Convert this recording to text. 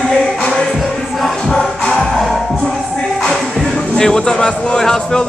Hey, what's up, Master Lloyd? How's Phil?